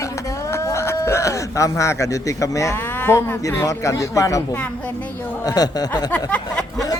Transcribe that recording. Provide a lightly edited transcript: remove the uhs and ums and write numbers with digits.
อยู่เด้อ ตามหากันอยู่ติครับแม่ คม คิดฮอดกันอยู่ติครับผม ตามเพิ่นได้อยู่